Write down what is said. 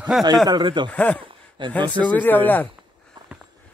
Ahí está el reto. Entonces, subir y hablar.